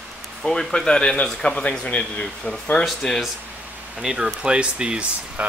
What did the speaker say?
Before we put that in, there's a couple things we need to do. So the first is I need to replace these